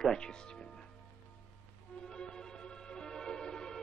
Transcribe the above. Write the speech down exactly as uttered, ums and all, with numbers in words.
Качественно.